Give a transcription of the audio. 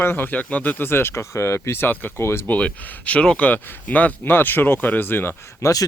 Як на ДТЗ-шках 50-ках колись були. Широка, надширока резина. Значить,